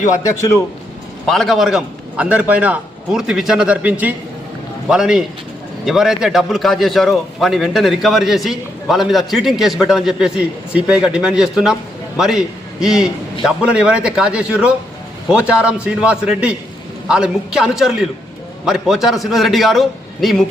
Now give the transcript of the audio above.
అధ్యక్షులు, పాలకవర్గం అందరిపైన పూర్తి విచారణ జరిపించి వాళ్ళని ఎవరైతే డబ్బులు కాజేశారో వారిని వెంటనే రికవరీ చేసి వాళ్ళ మీద చీటింగ్ కేసు పెట్టాలని చెప్పేసి సిపిఐగా డిమాండ్ చేస్తున్నాం. మరి ఈ డబ్బులను ఎవరైతే కాజేసిర్రో పోచారం శ్రీనివాస్ రెడ్డి వాళ్ళ ముఖ్య అనుచరులు. మరి పోచారం శ్రీనివాస్ రెడ్డి గారు, నీ